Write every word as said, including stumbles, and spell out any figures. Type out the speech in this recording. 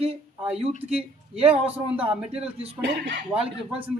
ఆ యూత్కి ఏ అవసరం ఉందో ఆ మెటీరియల్ తీసుకొని వాళ్ళకి ఇవ్వాల్సింది.